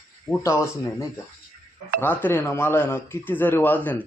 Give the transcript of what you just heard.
उठावंच नाही, नाही का? रात्री आहे ना मला आहे ना किती जरी वाजले ना.